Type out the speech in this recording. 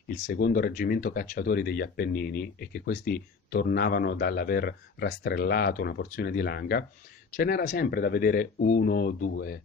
il secondo reggimento cacciatori degli Appennini, e che questi tornavano dall'aver rastrellato una porzione di Langa, ce n'era sempre da vedere uno o due.